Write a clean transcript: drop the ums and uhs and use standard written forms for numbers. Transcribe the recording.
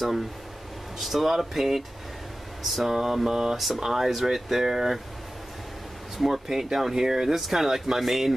Just a lot of paint. Some eyes right there. Some more paint down here. This is kind of like my main.